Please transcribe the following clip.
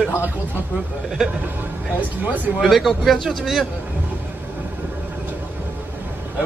Raconte un peu. Ah, excuse-moi, c'est moi. Le mec en couverture, tu veux dire?